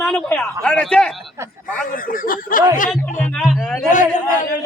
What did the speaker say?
நானு போயா. அடச்சே, வாங்குறதுல கூப்பிட்டு. ஏன் சொல்றாங்க?